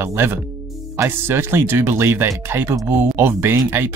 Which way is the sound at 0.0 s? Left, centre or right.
Right.